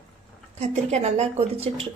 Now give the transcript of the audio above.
கத்திரிக்காய் நல்லா கொதிச்சிட்ருக்கு.